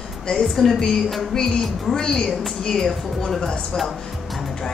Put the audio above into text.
That it's going to be a really brilliant year for all of us. Well, I'm a dragon.